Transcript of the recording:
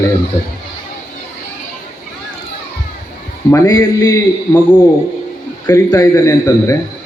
ಅಂತ. ಮನೆಯಲ್ಲಿ ಮಗು ಕಲಿತಾ ಇದ್ದಾನೆ ಅಂತಂದರೆ.